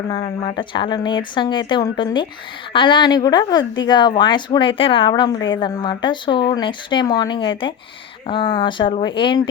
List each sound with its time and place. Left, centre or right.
0.2 s speech: left